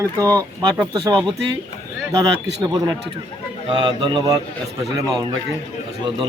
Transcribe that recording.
তো ভারপ্রাপ্ত সভাপতি দাদা কৃষ্ণপদনাথ টিটু। ধন্যবাদ স্পেশালি মামুন ভাইকে আসলে।